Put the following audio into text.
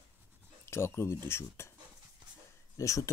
চক্রবৃদ্ধি সুদ। এর সূত্র।